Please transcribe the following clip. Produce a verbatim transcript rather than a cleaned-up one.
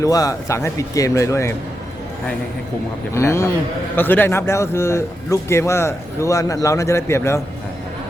หรือว่าสั่งให้ปิดเกมเลยด้วยไง ให้ให้ให้คุ้มครับอย่าไปแลกครับ อืมก็คือได้นับแล้วก็คือรูปเกมว่าคือว่าเราน่าจะได้เปรียบแล้ว ใช่ครับ